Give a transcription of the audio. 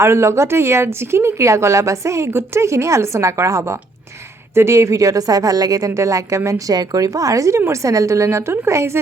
আৰু লগতে ইয়াৰ যিখিনি ক্ৰিয়াকলাপ আছে, সেই গোটেইখিনি আলোচনা কৰা হ'ব। যদি এই ভিডিঅ'টো চাই ভাল লাগে, তেন্তে like, comment, share কৰিব আৰু যদি মোৰ চেনেলটোলৈ নতুনকৈ আহিছে।